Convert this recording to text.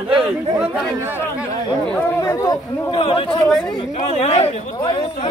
En ningún momento, en ningún momento.